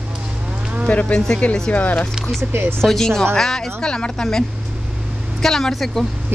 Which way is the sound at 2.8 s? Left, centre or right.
Centre.